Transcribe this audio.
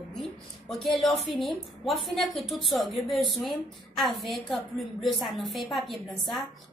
Wi. Ok, lè w fini, w ap fin ekri tout sa w gen bezwen avèk plim ble sa nan fèy papye blan sa.